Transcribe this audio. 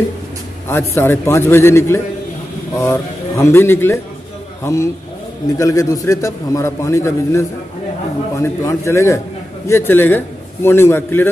आज 5:30 बजे निकले और हम भी निकले। हम निकल गए दूसरे तरफ, हमारा पानी का बिजनेस है, हम पानी प्लांट चले गए, ये चले गए मॉर्निंग वॉक के लिए।